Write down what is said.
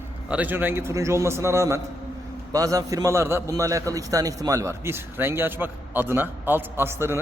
Aracın rengi turuncu olmasına rağmen bazen firmalarda bununla alakalı iki tane ihtimal var. Bir, rengi açmak adına alt astarını